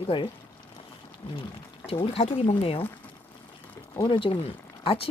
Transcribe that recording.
이걸 지금 우리 가족이 먹네요. 오늘 지금 아침.